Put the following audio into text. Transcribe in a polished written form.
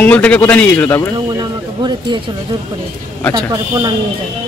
জঙ্গল থেকে কোথায় নিয়ে গেছিল তারপরে? জঙ্গলে আমাকে ভরে দিয়েছিল জোর করে। আচ্ছা। তারপরে পোনা নিয়ে যায়।